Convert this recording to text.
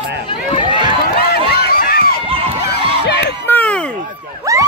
Move!